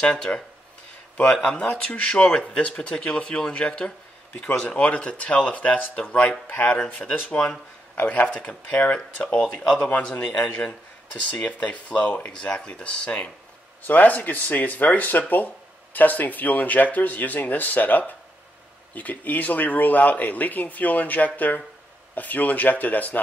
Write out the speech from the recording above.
Center, but I'm not too sure with this particular fuel injector, because in order to tell if that's the right pattern for this one, I would have to compare it to all the other ones in the engine to see if they flow exactly the same. So as you can see, it's very simple testing fuel injectors using this setup. You could easily rule out a leaking fuel injector, a fuel injector that's not